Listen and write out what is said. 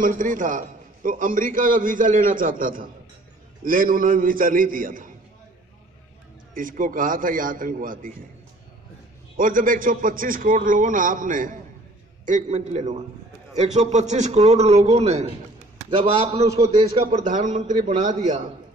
मंत्री था तो अमेरिका का वीजा लेना चाहता था, लेकिन उन्होंने वीजा नहीं दिया था। इसको कहा था ये आतंकवादी है। और जब 125 करोड़ लोगों ने, आपने एक मिनट ले लूंगा, 125 करोड़ लोगों ने जब आपने उसको देश का प्रधानमंत्री बना दिया।